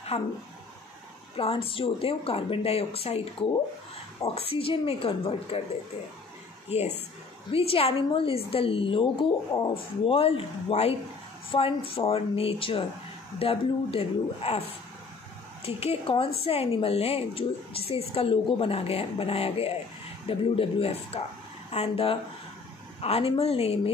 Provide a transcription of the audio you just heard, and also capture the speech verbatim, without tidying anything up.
हम प्लांट्स जो होते हैं वो कार्बन डाइऑक्साइड को ऑक्सीजन में कन्वर्ट कर देते हैं। Yes, which animal is the logo of World Wide Fund for Nature W W F? ठीक है, कौन सा एनिमल है जो जिसे इसका लोगो बना गया बनाया गया है W W F का? And the animal name.